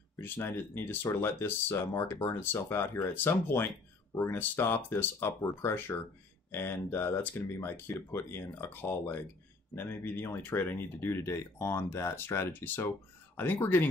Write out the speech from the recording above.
We just need to sort of let this market burn itself out here. At some point, we're going to stop this upward pressure, and that's going to be my cue to put in a call leg. And that may be the only trade I need to do today on that strategy. So I think we're getting